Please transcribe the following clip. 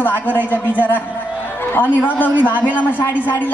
भएको रहेछ बिचरा। अनि रतौली भए बेलामा साडी।